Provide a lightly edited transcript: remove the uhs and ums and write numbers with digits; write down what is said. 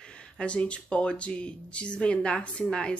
A gente pode desvendar sinais.